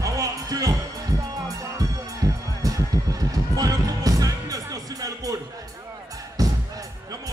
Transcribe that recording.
I want to you. For you come outside place no smell good. You